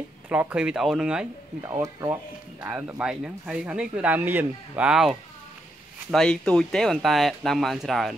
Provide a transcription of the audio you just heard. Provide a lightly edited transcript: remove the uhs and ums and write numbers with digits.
ធ្លាប់ឃើញវីដេអូហ្នឹងហើយ វីដេអូរាប់ដើមតបែកហ្នឹងហើយ។ ខាងនេះគឺដើមមៀន វ៉ាវ ដីទូចទេ ប៉ុន្តែដាំបានច្រើន។